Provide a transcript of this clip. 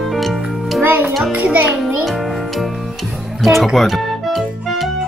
왜 이렇게 돼 있니? 이거 접어야 돼.